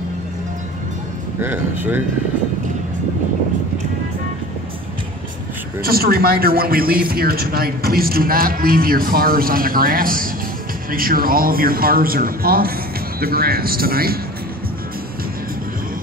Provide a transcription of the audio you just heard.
Yeah, see? Just a reminder, when we leave here tonight, please do not leave your cars on the grass. Make sure all of your cars are off the grass tonight.